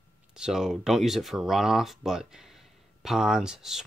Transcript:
So don't use it for runoff, but ponds,